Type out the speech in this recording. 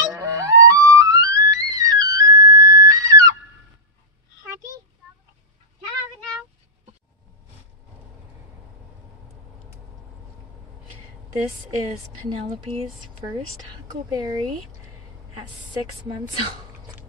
Daddy, can I have it now? This is Penelope's first huckleberry at 6 months old.